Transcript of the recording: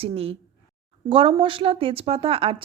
চিনি, গরম মশলা, তেজপাতা আর।